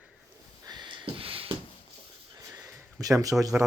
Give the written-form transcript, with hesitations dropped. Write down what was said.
Musiałem przechodzić dwa razy.